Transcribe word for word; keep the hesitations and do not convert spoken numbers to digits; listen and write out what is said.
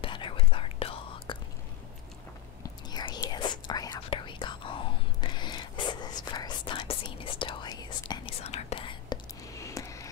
Better with our dog. Here he is right after we got home. This is his first time seeing his toys, and he's on our bed.